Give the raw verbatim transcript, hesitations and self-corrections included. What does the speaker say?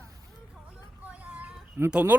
응, 더 놀 거야. 응, 더 놀.